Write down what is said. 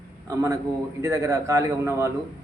మనకు ఇంటి దగ్గర ఖాళీగా ఉన్న వాళ్ళు.